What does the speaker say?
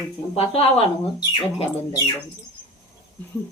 પાછો આવવાનું હો રક્ષાબંધન બધું.